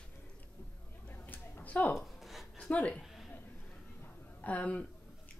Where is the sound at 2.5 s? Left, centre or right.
Centre.